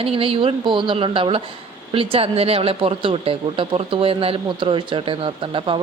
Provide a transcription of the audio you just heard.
ഞാനിങ്ങനെ യൂറിൻ പോകുന്നുള്ളതുകൊണ്ട് അവൾ വിളിച്ചാൽ അന്നേരം അവളെ പുറത്ത് വിട്ടേക്കും കേട്ടോ. പുറത്ത് പോയി എന്നാലും മൂത്രം ഒഴിച്ചോട്ടെ എന്ന് ഓർത്തുണ്ട്. അപ്പോൾ.